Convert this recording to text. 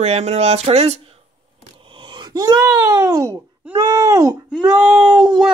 And our last card is... No! No! No!